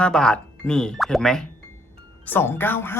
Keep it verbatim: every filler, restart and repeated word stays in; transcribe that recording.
บาท นี่เห็นไหม สองเก้าห้า